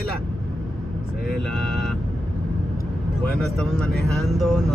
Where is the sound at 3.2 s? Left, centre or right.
Centre.